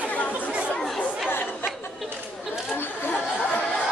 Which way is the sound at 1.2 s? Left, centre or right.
Left.